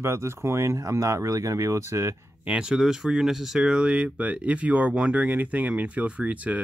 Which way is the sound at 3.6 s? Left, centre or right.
Centre.